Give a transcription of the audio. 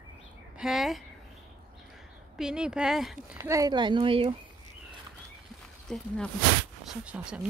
แพ ปี๋นี้แพได้หลายหน่วยอยู่ เจ็ดนับ สักสองสาม